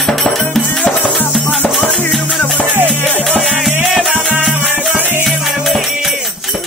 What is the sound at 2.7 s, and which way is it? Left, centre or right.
Music, right.